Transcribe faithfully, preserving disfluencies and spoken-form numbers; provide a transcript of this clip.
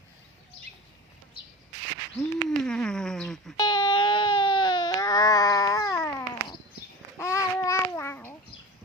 อืม